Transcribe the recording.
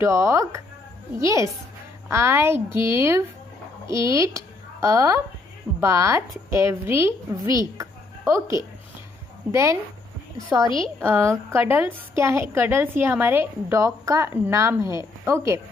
Dog? Yes, I give it a bath every week. Okay, then sorry, Cuddles क्या है? Cuddles ये हमारे dog का नाम है। ओके।